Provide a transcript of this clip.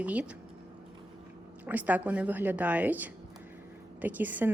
Ось так вони виглядають. Такі.